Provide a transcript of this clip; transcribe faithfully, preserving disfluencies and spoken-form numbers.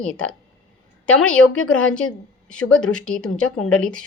येतात. त्यामुळे योग्य ग्रहांची शुभदृष्टी तुमच्या कुंडलीत.